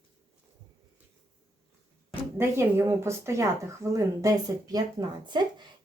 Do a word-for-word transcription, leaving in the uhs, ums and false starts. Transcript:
Даємо йому постояти хвилин десять-п'ятнадцять.